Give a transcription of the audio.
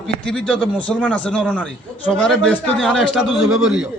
পৃথিবীর যত মুসলমান আছে নরনারী সবারে ব্যস্ত দিয়ে আর এক্সট্রা দুজবে বলিও।